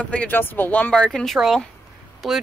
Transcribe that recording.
The adjustable lumbar control,